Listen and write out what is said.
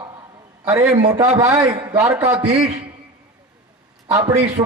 અરે મોટા ભાઈ દ્વારકાધીશ, આપણી.